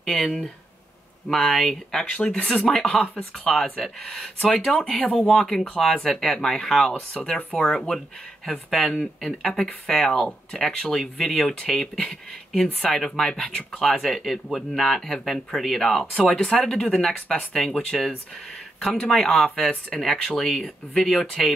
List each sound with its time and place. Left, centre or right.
0.0 s speech: centre
2.1 s speech: left
2.7 s speech: centre
4.9 s speech: centre
7.5 s speech: centre
8.5 s speech: centre
19.5 s speech: centre
19.9 s speech: centre